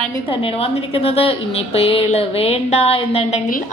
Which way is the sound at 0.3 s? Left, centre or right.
Left.